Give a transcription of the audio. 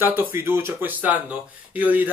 Dato fiducia quest'anno, io gli